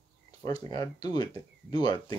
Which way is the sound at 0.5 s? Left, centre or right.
Centre.